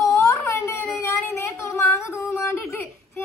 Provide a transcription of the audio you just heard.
ഓർമ്മ ഞാൻ ഈ നേരത്തോട് മാങ്ങ തിന്നാണ്ടിട്ട്.